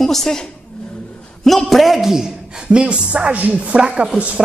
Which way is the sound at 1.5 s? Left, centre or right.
Centre.